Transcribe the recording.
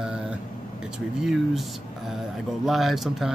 It's reviews. I go live sometimes.